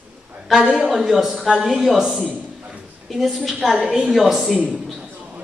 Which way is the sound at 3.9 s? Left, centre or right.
Centre.